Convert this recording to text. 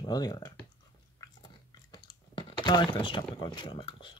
Really there. I like this tropical trail mix.